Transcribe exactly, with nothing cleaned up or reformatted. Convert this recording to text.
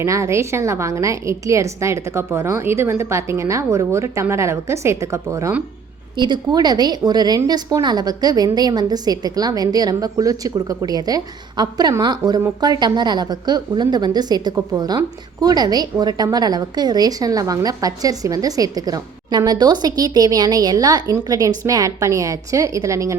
ஏன்னா ரேஷனில் வாங்கின இட்லி அரிசி தான் எடுத்துக்க போகிறோம். இது வந்து பார்த்திங்கன்னா ஒரு ஒரு டம்ளர் அளவுக்கு சேர்த்துக்க போகிறோம். இது கூடவே ஒரு ரெண்டு ஸ்பூன் அளவுக்கு வெந்தயம் வந்து சேர்த்துக்கலாம். வெந்தயம் ரொம்ப குளிர்ச்சி கொடுக்கக்கூடியது. அப்புறமா ஒரு முக்கால் டம்ளர் அளவுக்கு உளுந்து வந்து சேர்த்துக்க போகிறோம். கூடவே ஒரு டம்ளர் அளவுக்கு ரேஷனில் வாங்கின பச்சரிசி வந்து சேர்த்துக்கிறோம். நம்ம தோசைக்கு தேவையான எல்லா இன்க்ரீடியன்ட்ஸுமே ஆட் பண்ணியாச்சு. இதில் நீங்கள்